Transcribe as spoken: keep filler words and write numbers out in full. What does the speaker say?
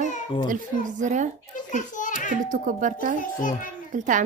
ጥልፊ ምዝርያ፣ ክልተ ኮበርታ፣ ክልተ።